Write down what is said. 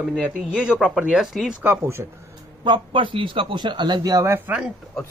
कमी नहीं आती। ये जो प्रॉपर दिया है स्लीव्स का portion, proper sleeves का पोर्शन अलग दिया हुआ है, फ्रंट।